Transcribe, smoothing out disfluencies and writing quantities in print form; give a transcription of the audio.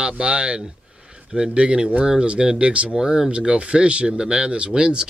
By and I didn't dig any worms. I was gonna dig some worms and go fishing, but man, this wind's